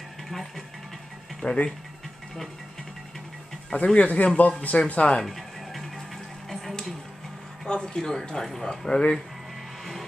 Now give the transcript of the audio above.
Ready? I think we have to hit them both at the same time. I don't think you know what you're talking about. Ready?